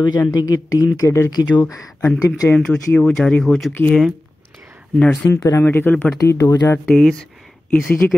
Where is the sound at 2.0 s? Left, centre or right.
Left.